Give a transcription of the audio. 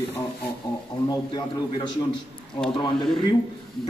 El nou teatre d'operacions a l'altra banda del riu.